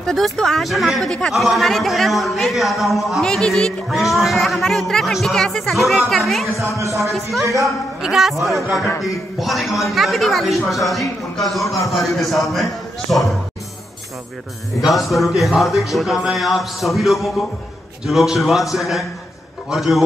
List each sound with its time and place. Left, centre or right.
0.0 s a man's voice: centre
6.6 s speech: right
7.0 s a man's voice: centre
7.4 s speech: right
8.0 s a man's voice: centre
14.8 s a man's voice: centre